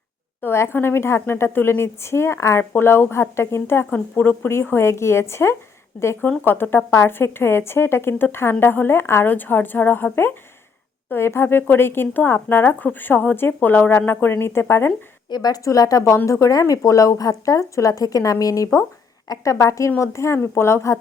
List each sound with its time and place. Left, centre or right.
0.4 s speech: left
9.3 s a woman's voice: left
15.3 s a woman's voice: left